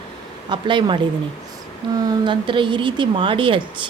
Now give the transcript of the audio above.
Apply ಮಾಡಿದ್ದೀನಿ. ನಂತರ ಈ ರೀತಿ ಮಾಡಿ ಹಚ್ಚಿ.